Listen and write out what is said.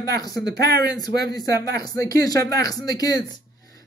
Nachas from the parents. Whoever needs to have nachas from the kids should have nachas from the kids.